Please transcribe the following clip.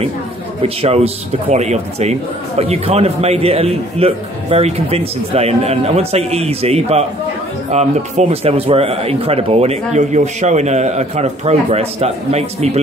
Which shows the quality of the team. But you kind of made it look very convincing today, and I wouldn't say easy, but the performance levels were incredible, and you're showing a kind of progress that makes me believe.